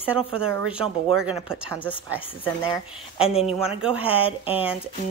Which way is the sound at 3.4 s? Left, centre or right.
Centre.